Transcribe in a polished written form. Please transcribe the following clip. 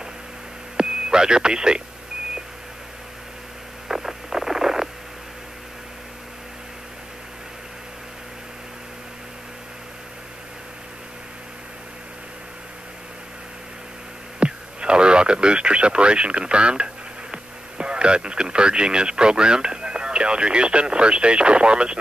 Roger, PC. Solid rocket booster separation confirmed. Guidance converging is programmed. Challenger Houston, first stage performance.